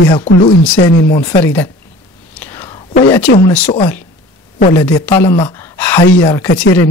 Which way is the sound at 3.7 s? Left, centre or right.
Centre.